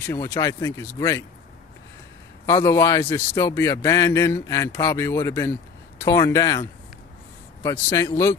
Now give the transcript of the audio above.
Which I think is great. Otherwise, it'd still be abandoned and probably would have been torn down. But St. Luke